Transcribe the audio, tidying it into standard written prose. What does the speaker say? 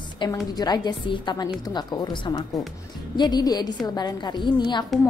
Emang jujur aja sih, taman itu nggak keurus sama aku. Jadi di edisi lebaran kali ini aku mau